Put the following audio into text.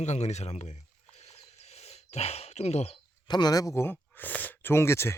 횡간근이 잘 안 보여요. 자, 좀 더 탐란해보고 좋은 개체.